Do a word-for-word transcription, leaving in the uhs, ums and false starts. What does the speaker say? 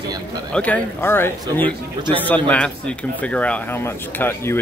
D M cutting. Okay, all right. And you, So we're, we're trying really there's some hard to math you can figure out how much cut you would.